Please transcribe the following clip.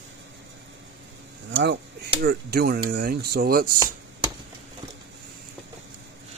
And I don't hear it doing anything, so let's.